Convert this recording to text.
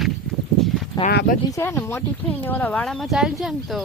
હા, બધી છે ને મોટી થઈને ઓલા વાડામાં ચાલ છે ને તો.